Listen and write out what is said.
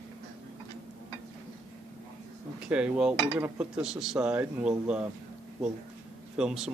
Okay, well, we're going to put this aside and we'll film some